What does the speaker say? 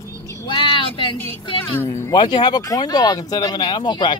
Wow, Benji. Why'd you have a corn dog instead of an animal cracker?